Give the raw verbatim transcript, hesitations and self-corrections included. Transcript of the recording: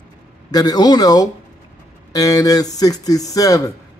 Got the Uno, and it's sixty-seven.